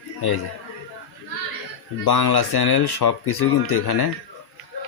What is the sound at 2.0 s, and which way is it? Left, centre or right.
Speech, left.